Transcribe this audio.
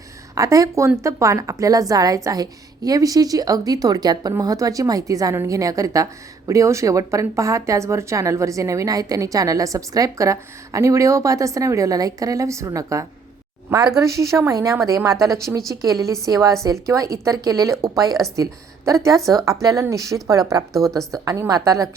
आता हे कोणतं पान आपल्याला जाळायचं आहे याविषयीची अगदी थोडक्यात पण महत्त्वाची माहिती जाणून घेण्याकरिता व्हिडिओ शेवटपर्यंत पहा. त्याचबरोबर चॅनलवर जे नवीन आहेत त्यांनी चॅनलला सबस्क्राईब करा आणि व्हिडिओ पाहत असताना व्हिडिओला लाईक करायला विसरू नका. मार्गशीर्ष महिन्यामध्ये माता लक्ष्मीची केलेली सेवा असेल किंवा इतर केलेले उपाय असतील तर त्याचं आपल्याला निश्चित फळ प्राप्त होत असतं आणि माता.